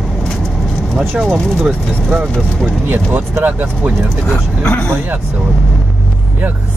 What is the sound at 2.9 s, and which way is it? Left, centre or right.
Speech, right.